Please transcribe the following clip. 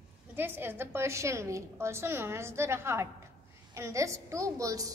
This is the Persian wheel, also known as the Rahat. In this, two bulls